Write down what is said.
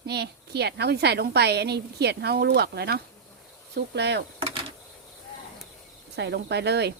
นี่เขียดเฮาก็ใส่ลงไป อันนี้เขียดเฮาลวกแล้วเนาะ สุกแล้ว ใส่ลงไปเลย